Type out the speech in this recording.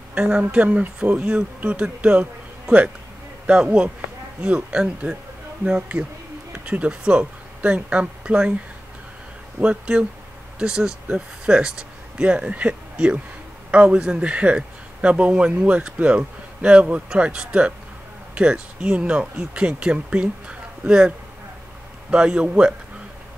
And I'm coming for you through the door, quick. That will you and knock you to the floor. Think I'm playing with you? This is the fist, get hit you. Always in the head. Number one works blow. Never try to step, 'cause you know you can't compete. Live by your whip.